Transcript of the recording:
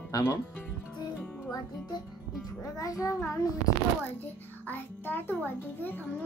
হ্যাঁ মাম। ওয়াদিতে স্কুলে গেছিলাম, কারণ হচ্ছিল ওয়াদি আর একটা ওয়াদিতে সামনে।